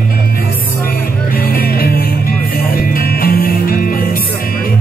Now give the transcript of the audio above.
(no speech)